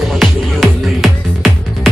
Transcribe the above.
Much for you and me.